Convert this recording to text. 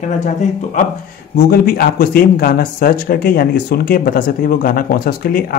करना चाहते हैं तो अब गूगल भी आपको सेम गाना सर्च करके यानी कि सुन के बता सकते हैं कि वो गाना कौन सा। उसके लिए।